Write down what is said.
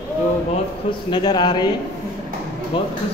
जो बहुत खुश नज़र आ रहे हैं, बहुत खुश।